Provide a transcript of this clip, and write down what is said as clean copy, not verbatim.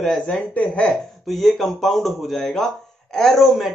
Present है, तो ये कंपाउंड हो जाएगा एरोमेटिक।